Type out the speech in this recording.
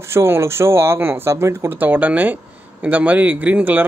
Show உங்களுக்கு show ஆகணும். Submit கொடுத்த உடனே இந்த மாதிரி க்ரீன் கலர்.